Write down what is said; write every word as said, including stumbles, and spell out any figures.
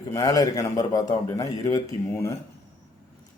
இதுக்கு மேலே இருக்க நம்பர் பார்த்தோம் அப்படின்னா இருபத்தி மூணு.